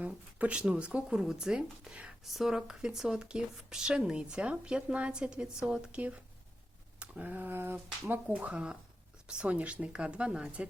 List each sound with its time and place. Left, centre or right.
0.0 s speech: centre